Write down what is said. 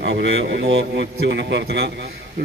അവരെ ഒന്ന് ഓർമ്മിച്ച് പ്രാർത്ഥന.